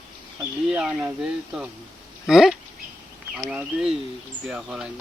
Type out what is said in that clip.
Abi ana be to. Eh? Ana be biya koran.